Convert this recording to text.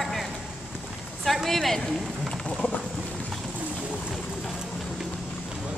Start moving.